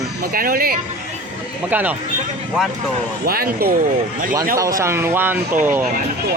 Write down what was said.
Magkano uli? Magkano? 1 to. 1, 2. Malinaw. 1,001 to. 1, 2.